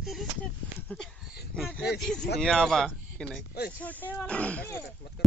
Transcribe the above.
यहाँ आवा कि नहीं? छोटे वाला।